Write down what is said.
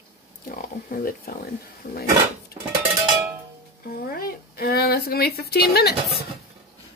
Oh, my lid fell in. Alright, and this is gonna be 15 minutes.